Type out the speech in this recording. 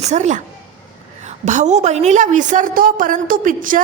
विसरला. भाऊ बहिणीला विसरतो, परंतु पिक्चर.